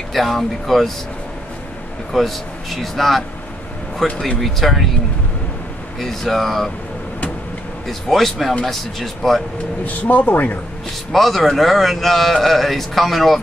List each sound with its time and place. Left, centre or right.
0.1 s a man's voice: centre
2.1 s a man's voice: centre
5.9 s a man's voice: centre
8.1 s a man's voice: centre
9.8 s speech: left
11.1 s a man's voice: centre